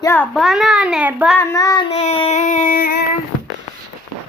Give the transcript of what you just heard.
Ya bana ne, bana ne?